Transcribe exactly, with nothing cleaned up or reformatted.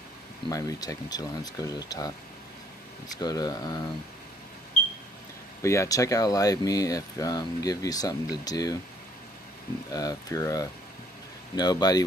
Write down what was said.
Might be taking too long. Let's go to the top. Let's go to, um, but yeah, check out LiveMe if um, give you something to do. Uh, if you're a nobody.